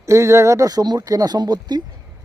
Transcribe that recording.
এই জায়গাটা শম্ভুর কেনা সম্পত্তি।